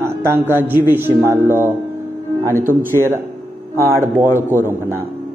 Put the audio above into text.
तांकां जिवेशी मारलो आनी तुमचेर आड बळ करूंक ना.